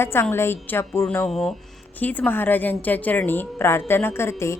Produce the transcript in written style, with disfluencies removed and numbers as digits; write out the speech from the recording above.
चांगल्या इच्छा पूर्ण हो हीच महाराजांच्या चरणी प्रार्थना करते.